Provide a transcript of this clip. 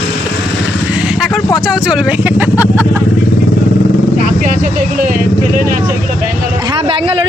এখন পচাও চলবে। চাপে আছে তো এগুলো, প্লেনে আছে এগুলো ব্যাঙ্গালোর। হ্যাঁ, ব্যাঙ্গালোর।